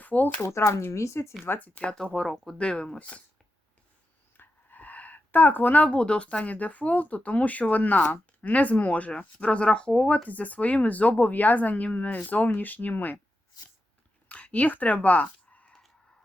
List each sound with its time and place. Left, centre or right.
0.0 s shuffling cards: left
0.4 s speech: left
1.5 s speech: left
2.1 s speech: centre
2.6 s speech: centre
4.4 s a sound: left
5.9 s speech: left
10.2 s speech: left
14.3 s speech: left